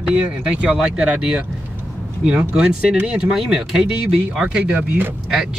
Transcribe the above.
Idea and think y'all like that idea, you know, go ahead and send it in to my email, kdubrkw@